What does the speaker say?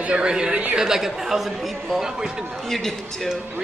Over here. You had like 1,000 people. No, we did not. You did too.